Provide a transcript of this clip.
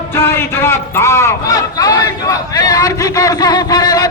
চাই, জবাব দাও। এই আরজিকর সহ সারা।